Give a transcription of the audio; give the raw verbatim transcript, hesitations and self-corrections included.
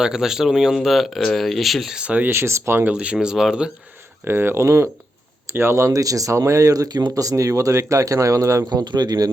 Arkadaşlar, onun yanında e, yeşil, sarı yeşil spangle dişimiz vardı. E, onu yağlandığı için salmaya ayırdık. Yumurtlasın diye yuvada beklerken hayvanı ben kontrol edeyim dedim.